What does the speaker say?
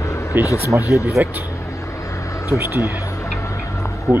Gehe ich jetzt mal hier direkt durch die Ruine.